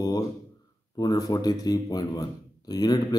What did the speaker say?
243.1। तो यूनिट।